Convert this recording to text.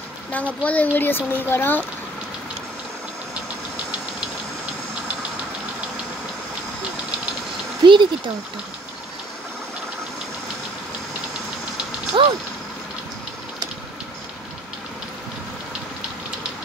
நாங்கள் போடுற வீடியோஸ் உங்களுக்கு வரோம். வீடு கிட்ட வந்துட்டோம். ஓ.